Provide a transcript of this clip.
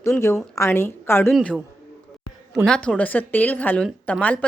घेऊ आणि काढून घेऊ. पुन्हा थोडंसं तेल घालून तमालपत्र.